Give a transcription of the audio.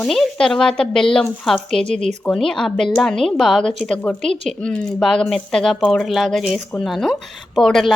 తర్వాత బెల్లం half KG తీసుకొని ఆ బెల్లాన్ని బాగా చితగొట్టి బాగా మెత్తగా పౌడర్ లాగా చేసుకున్నాను. పౌడర్.